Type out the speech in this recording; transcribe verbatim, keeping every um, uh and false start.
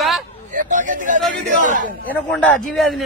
వినకుండా జీవి.